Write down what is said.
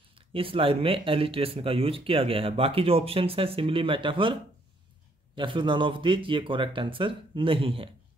इस लाइन में एलिट्रेशन का यूज किया गया है। बाकी जो ऑप्शंस हैं सिमिली, मेटाफर या फिर none of these, ये करेक्ट आंसर नहीं है।